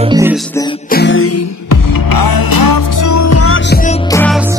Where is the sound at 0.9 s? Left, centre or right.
Left.